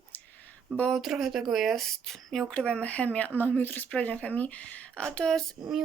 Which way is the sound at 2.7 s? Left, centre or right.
Left.